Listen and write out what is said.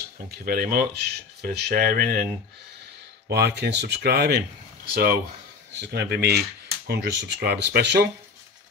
Thank you very much for sharing and liking and subscribing. So this is going to be me 100 subscriber special.